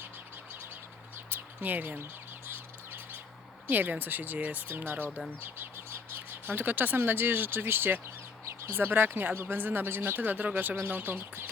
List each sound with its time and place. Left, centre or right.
1.3 s a sound: right
2.5 s bird: right
3.7 s speech: right